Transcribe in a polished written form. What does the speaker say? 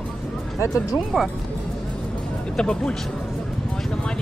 Это джумбо? Это бабульчик.